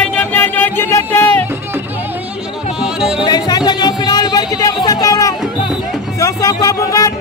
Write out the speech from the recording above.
Ñoom ñaar ñoo jiitlante. Ndeysaan, dañoo final barki dem sa Kaolack. Sokh Sokh bu Ngane.